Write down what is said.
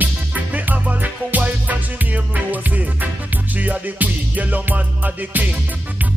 Me have a little wife and she named Rosie. She a the queen, yellow man a the king.